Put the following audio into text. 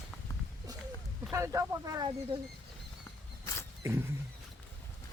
ખાલી ટોપો પહેરાવી દીધો છે.